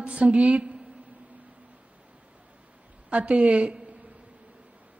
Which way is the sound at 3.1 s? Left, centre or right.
Right.